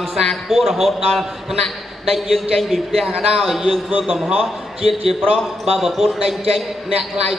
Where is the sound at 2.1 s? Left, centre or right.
Centre.